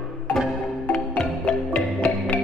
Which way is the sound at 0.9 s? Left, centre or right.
Centre.